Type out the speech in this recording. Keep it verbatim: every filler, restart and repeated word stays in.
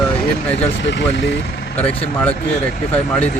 ಏನು ಮೆಜರ್ಸ್ ಬೇಕು ಅಲ್ಲಿ ಕರೆಕ್ಷನ್ ಮಾಡೋಕ್ಕೆ ರೆಕ್ಟಿಫೈ ಮಾಡಿದ್ದೀವಿ.